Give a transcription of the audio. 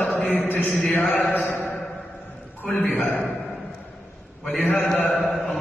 به التشريعات كلها. ولهذا.